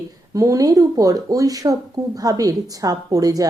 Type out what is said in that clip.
মনের উপর ওই সব কুভাবের ছাপ পড়ে যায়।